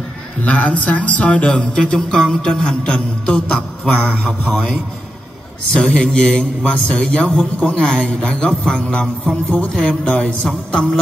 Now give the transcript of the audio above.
Là ánh sáng soi đường cho chúng con trên hành trình tu tập và học hỏi. Sự hiện diện và sự giáo huấn của Ngài đã góp phần làm phong phú thêm đời sống tâm linh.